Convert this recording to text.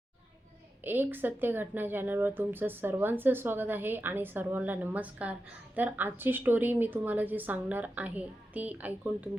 एक सत्य घटना चॅनलवर तुमचं सर्वांचं स्वागत आहे आणि सर्वांना नमस्कार. तर आजची स्टोरी मी तुम्हाला जी सांगणार आहे ती ऐकून तुमच्या.